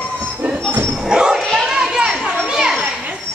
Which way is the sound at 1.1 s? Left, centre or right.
Centre.